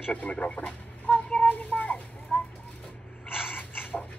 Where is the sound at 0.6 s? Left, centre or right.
Left.